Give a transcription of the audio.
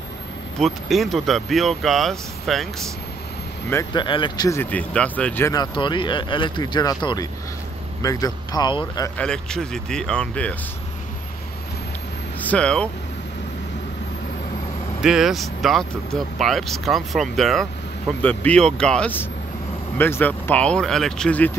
Put into the biogas tanks, make the electricity. That's the generator, electric generator. Make the power electricity on this. So this, that the pipes come from there, from the biogas, makes the power electricity.